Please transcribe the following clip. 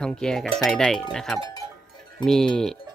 ทองแก่ก็ใส่ได้นะครับ มี